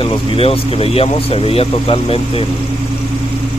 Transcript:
En los videos que veíamos se veía totalmente.